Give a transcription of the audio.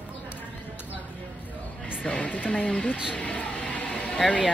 So, dito na yung beach area.